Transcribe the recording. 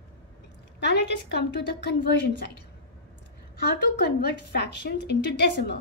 Now let us come to the conversion side. How to convert fractions into decimal.